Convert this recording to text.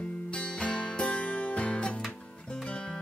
(no speech)